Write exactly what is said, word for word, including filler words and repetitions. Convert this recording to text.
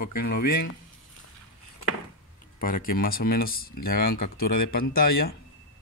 Enfóquenlo bien para que más o menos le hagan captura de pantalla.